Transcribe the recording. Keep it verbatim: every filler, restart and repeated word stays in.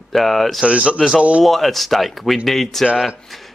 Uh, so there's there's a lot at stake. We need uh,